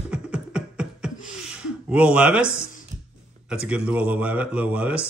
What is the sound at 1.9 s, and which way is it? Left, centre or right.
Speech, centre.